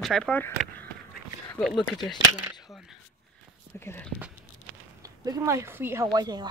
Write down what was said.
Tripod. But look at this, you guys. Hold on. Look at this. Look at my feet, how white they are.